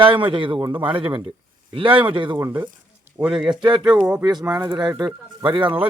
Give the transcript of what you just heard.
ഇല്ലായ്മ ചെയ്തുകൊണ്ട്, മാനേജ്മെൻറ്റ് ഇല്ലായ്മ ചെയ്തുകൊണ്ട് ഒരു എസ്റ്റേറ്റ് ഓഫീസ് മാനേജരായിട്ട് വരിക എന്നുള്ള.